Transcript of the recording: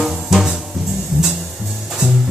(no speech)